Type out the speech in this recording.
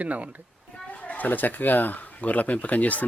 చిన్నగా ఉంటాయి. చాలా చక్కగా గొర్రెల పెంపకం చేస్తున్నారు.